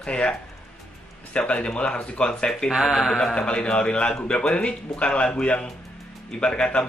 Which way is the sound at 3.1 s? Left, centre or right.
Left.